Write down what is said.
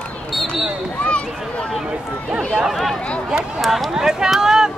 There we go. Yeah, Callum. Go, Callum!